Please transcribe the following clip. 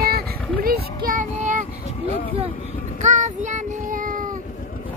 مریشکیان هەیە، قازیان هەیە.